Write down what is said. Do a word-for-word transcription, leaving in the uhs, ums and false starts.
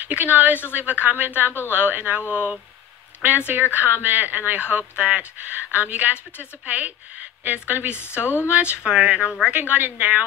You can always just leave a comment down below and I will answer your comment, and I hope that um, you guys participate. It's gonna be so much fun. I'm working on it now.